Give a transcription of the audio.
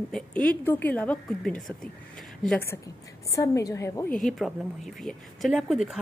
एक दो के अलावा कुछ भी नहीं लग सकी, सब में जो है वो यही प्रॉब्लम हुई हुई है। चलिए आपको दिखा।